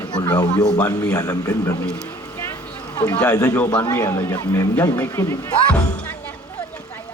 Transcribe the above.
คนเราโยบ้านเมียแล้วมันเป็นแบบนี้ คนใจถ้าโยบ้านเมียแล้วอยากแหนมใหญ่ไม่ขึ้น